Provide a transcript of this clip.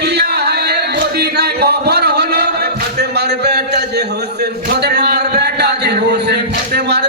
মদিনায় কবর হলো। ফাতেমার বেটা যে হোসেন, ফাতেমার বেটা যে হোসেন, ফাতেমার।